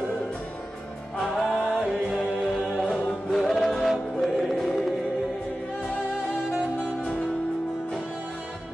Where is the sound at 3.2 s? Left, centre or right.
Centre.